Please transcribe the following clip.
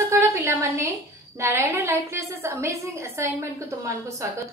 ସକାଳ ପିଲାମାନେ, Narayan life classes amazing ଆସାଇନମେଣ୍ଟକୁ ତୁମମାନଙ୍କୁ ସ୍ୱାଗତ।